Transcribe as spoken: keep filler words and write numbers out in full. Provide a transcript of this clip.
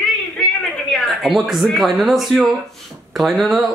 İzleyemedim yani. Ama kızın kaynanası yok. Kaynana.